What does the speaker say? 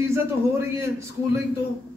चीज़ें तो हो रही हैं स्कूलिंग तो।